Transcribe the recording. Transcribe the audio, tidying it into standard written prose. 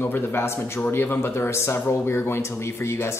Over the vast majority of them, but there are several we are going to leave for you guys.